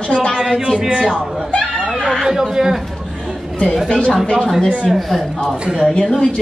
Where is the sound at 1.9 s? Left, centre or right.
Centre.